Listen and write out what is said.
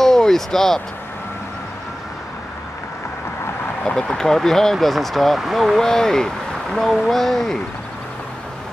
Oh, he stopped. I bet the car behind doesn't stop. No way. No way.